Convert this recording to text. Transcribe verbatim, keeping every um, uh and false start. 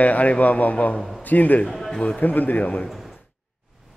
아니 뭐 뭐 뭐 지인들, 뭐 팬분들이 너무.